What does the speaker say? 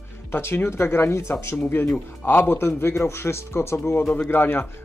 Ta cieniutka granica przy mówieniu, a bo ten wygrał wszystko, co było do wygrania.